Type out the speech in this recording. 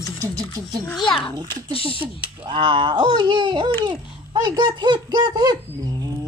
Yeah. Ah, oh yeah, oh yeah. I got hit, got hit.